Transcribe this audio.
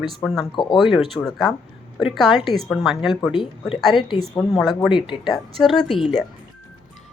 Spoon നമുക്ക് oil ഒഴിച്ചു കൊടുക്കാം. ഒരു 1/4 ടീസ്പൂൺ മഞ്ഞൾപ്പൊടി, ഒരു 1/2 ടീസ്പൂൺ മുളക് പൊടി ഇട്ടിട്ട് ചെറു തീയിൽ.